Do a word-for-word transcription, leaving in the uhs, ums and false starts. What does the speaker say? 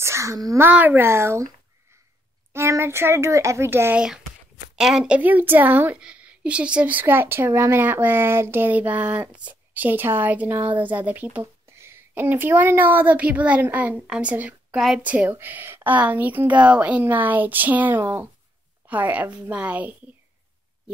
Tomorrow. And I'm gonna try to do it every day. And if you don't, you should subscribe to Roman Atwood, Daily Bounce, Shaytards, and all those other people. And if you wanna know all the people that I'm, I'm, I'm subscribed to, um, you can go in my channel part of my